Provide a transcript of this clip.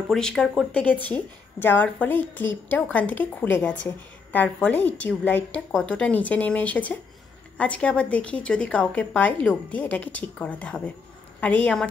পরিষ্কার করতে গেছি, যাওয়ার ফলে এই ক্লিপটা ওখান থেকে খুলে গেছে, তার ফলে এই টিউবলাইটটা কতটা নিচে নেমে এসেছে। আজকে আবার দেখি যদি কাউকে পাই লোক দিয়ে এটাকে ঠিক করাতে হবে। আর এই আমার।